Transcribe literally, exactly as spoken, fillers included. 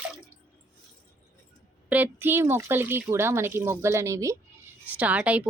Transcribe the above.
ప్రతి మొక్కలకి కూడా మనకి మొగ్గలు అనేవి స్టార్ట్ అయిపో.